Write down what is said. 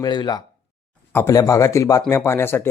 मिळविला. आपल्या भागातील बातम्या पाहण्यासाठी.